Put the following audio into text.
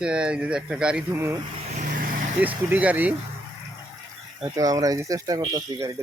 এই যে একটা গাড়ি ধুমু, স্কুটি গাড়ি, হয়তো আমরা এই যে চেষ্টা করতেছি গাড়িটা।